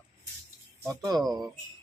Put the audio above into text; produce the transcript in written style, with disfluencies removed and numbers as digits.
ಮತ್ತು.